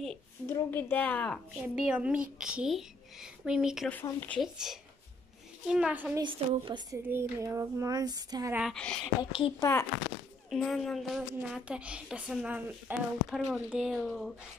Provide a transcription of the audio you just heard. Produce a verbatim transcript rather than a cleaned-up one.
I drugi deo je bio Miki, moj mikrofončić. Imala sam isto u posteljini ovog monstera. Ekipa, ne znam da li znate da sam vam e, u prvom delu.